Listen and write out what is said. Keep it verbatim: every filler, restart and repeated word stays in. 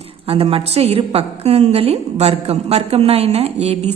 அந்த மற்ற இரு பக்கங்களின் வர்க்கம். வர்க்கம்னா என்ன? ஏபி.